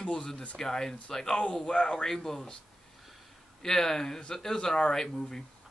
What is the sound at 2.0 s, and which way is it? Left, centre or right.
Speech, centre.